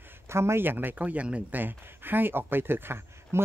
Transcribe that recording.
ถ้าไม่อย่างใดก็อย่างหนึ่งแต่ให้ออกไปเถอะค่ะ